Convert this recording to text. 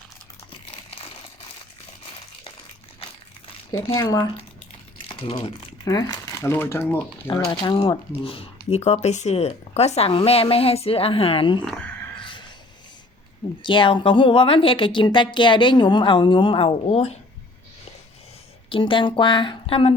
เผ็ดแห้งบ่ อร่อย ฮะ อร่อยทั้งหมด อร่อยทั้งหมด นี่ก็ไปซื้อ ก็สั่งแม่ไม่ให้ซื้ออาหาร แก้วก็หูว่ามันเผ็ดก็กินแต่แก้วได้หยุมเอาหยุมเอาโอ้ย กินแตงกวาถ้ามัน